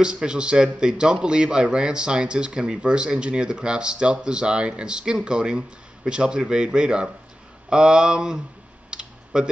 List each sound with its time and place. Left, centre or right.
0.0 s speech: right
8.9 s computer keyboard: right